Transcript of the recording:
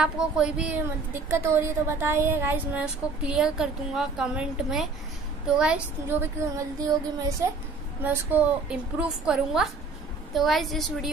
आपको कोई भी दिक्कत हो रही है तो बताइए गाइस, मैं उसको क्लियर कर दूंगा कमेंट में। तो गाइस जो भी गलती होगी मेरे से मैं उसको इम्प्रूव करूँगा। तो गाइस इस वीडियो।